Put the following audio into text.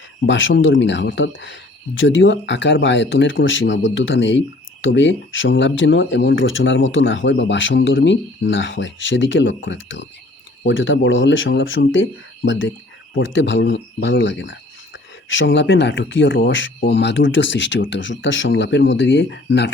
ভাষণধর্মী না হয়, অর্থাৎ যদিও আকার বা আয়তনের কোনো সীমাবদ্ধতা নেই, তবে সংলাপ যেন এমন রচনার মতো না হয় বা ভাষণধর্মী না হয়, সেদিকে লক্ষ্য রাখতে হবে। অযথা বড় হলে সংলাপ শুনতে বা পড়তে ভালো ভালো লাগে না। সংলাপে নাটকীয় রস ও মাধুর্য সৃষ্টি করতে হবে, অর্থাৎ সংলাপের মধ্যে দিয়ে নাটক।